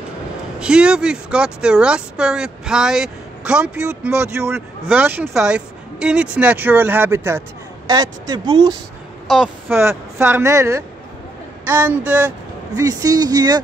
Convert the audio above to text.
Here we've got the Raspberry Pi Compute Module version 5 in its natural habitat at the booth of Farnell, and we see here